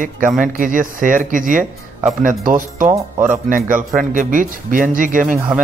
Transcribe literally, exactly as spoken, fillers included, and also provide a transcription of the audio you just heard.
Comment कीजिए, share कीजिए अपने दोस्तों और अपने गर्लफ्रेंड के बीच। बीएनजी गेमिंग हमें।